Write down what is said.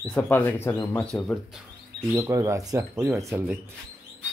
Esa parte hay que echarle un macho, Alberto. Y yo cuál va a echar, pues yo voy a echarle este.